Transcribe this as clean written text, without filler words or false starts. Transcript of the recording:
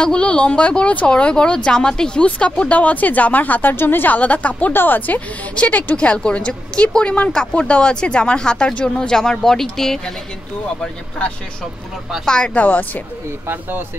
গুলো লম্বায় বড়, চড়ায় বড়, জামাতে হিউজ কাপড় দেওয়া আছে। জামার হাতার জন্য যে আলাদা কাপড় দেওয়া আছে সেটা একটু খেয়াল করুন যে কি পরিমাণ কাপড় দেওয়া আছে জামার হাতার জন্য, জামার বডিতে। এখানে কিন্তু আবার যে পাশে সবগুলোর পাশে পাড় দেওয়া আছে, এই পাড় দেওয়া আছে।